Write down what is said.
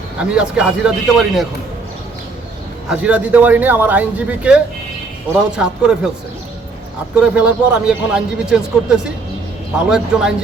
আমি আজকে হাজিরা দিতে পারিনি, এখন হাজিরা দিতে পারিনি। আমার আইনজীবীকে ওরা হচ্ছে হাত করে ফেলছে। হাত করে ফেলার পর আমি এখন আইনজীবী চেঞ্জ করতেছি, ভালো একজন আইনজীবী।